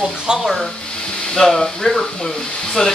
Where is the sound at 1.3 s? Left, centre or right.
Centre.